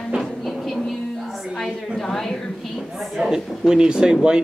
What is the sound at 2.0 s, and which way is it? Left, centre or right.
A woman's voice, centre.